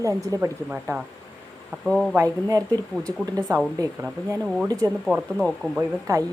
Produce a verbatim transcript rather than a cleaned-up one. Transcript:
അഞ്ചിൽ പഠിക്കുമ്പോൾ കേട്ടോ. അപ്പോൾ വൈകുന്നേരത്തെ ഒരു പൂച്ചക്കൂട്ടിന്റെ സൗണ്ട് കേൾക്കണം. അപ്പോൾ ഞാൻ ഓടി ചെന്ന് പുറത്ത് നോക്കുമ്പോൾ ഇവൻ കൈ.